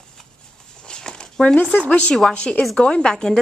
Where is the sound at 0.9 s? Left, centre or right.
Centre.